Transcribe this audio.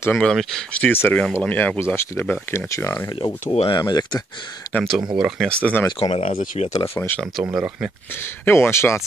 Valami stílszerűen valami elhúzást ide bele kéne csinálni, hogy autóval elmegyek, de nem tudom hova rakni ezt. Ez nem egy kamera, ez egy hülye telefon, és nem tudom lerakni. Jó van, srác.